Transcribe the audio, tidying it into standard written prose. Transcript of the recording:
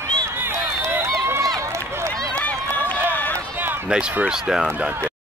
Nice first down, Dante.